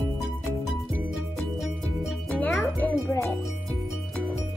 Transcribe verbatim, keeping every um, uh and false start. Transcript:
Now in bread.